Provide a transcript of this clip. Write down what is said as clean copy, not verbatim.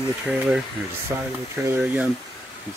The trailer, here's the side of the trailer again.